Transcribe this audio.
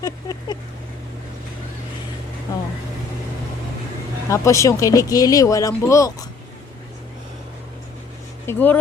Oh. Tapos yung kilikili, walang buhok. Siguro.